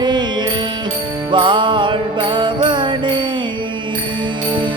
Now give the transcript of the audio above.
வாழ்பவனே.